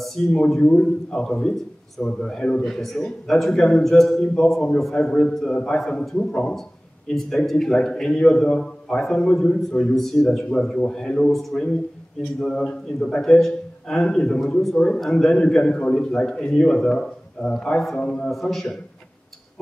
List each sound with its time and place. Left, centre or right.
0.0 s a sound: centre
0.6 s a man's voice: centre
5.0 s a man's voice: left
5.3 s a man's voice: centre